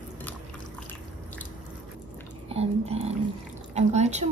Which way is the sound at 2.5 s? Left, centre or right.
Centre.